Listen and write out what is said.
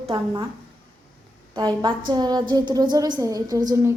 করতাম না, তাই বাচ্চারা যেহেতু রোজা রয়েছে এটার জন্য।